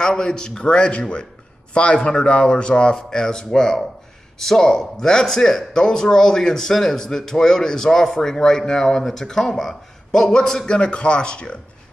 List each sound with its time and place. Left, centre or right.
0.0 s a man's voice: centre
10.8 s speech: left